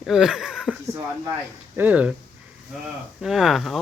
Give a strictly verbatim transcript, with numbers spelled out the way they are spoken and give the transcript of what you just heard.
เออ สิสอนไว้ เออ เออ อ่าเอา